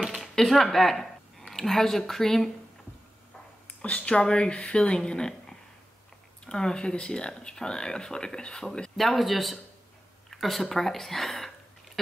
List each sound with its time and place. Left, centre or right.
0.0 s a sound: centre
0.4 s speech: centre
3.8 s speech: left; by 8.9 s centre
8.9 s a man's voice: centre